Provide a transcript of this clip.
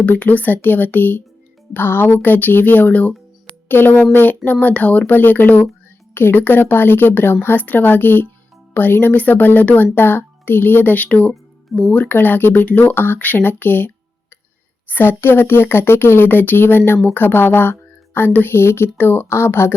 ಬಿಟ್ಲು ಸತ್ಯವತಿ. ಭಾವುಕ ಜೀವಿ ಅವಳು. ಕೆಲವೊಮ್ಮೆ ನಮ್ಮ ದೌರ್ಬಲ್ಯಗಳು ಕೆಡುಕರ ಪಾಲಿಗೆ ಬ್ರಹ್ಮಾಸ್ತ್ರವಾಗಿ ಪರಿಣಮಿಸಬಲ್ಲದು ಅಂತ ತಿಳಿಯದಷ್ಟು ಮೂರ್ಖಳಾಗಿ ಬಿಟ್ಲು ಆ ಕ್ಷಣಕ್ಕೆ. ಸತ್ಯವತಿಯ ಕತೆ ಕೇಳಿದ ಜೀವನ್ನ ಮುಖಭಾವ ಅಂದು ಹೇಗಿತ್ತೋ ಆ.